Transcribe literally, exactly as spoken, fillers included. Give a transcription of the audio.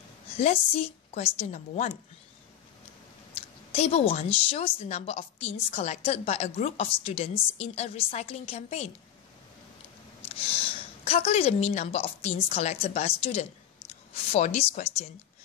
Let's see question number one. Table one shows the number of tins collected by a group of students in a recycling campaign. Calculate the mean number of tins collected by a student. For this question,